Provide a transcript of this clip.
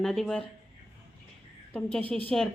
नदीवर तुमच्याशी शेअर.